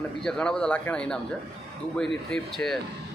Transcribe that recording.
અને બીજા ઘણા બધા લાખેણા ઇનામ છે. દુબઈની ટ્રીપ છે.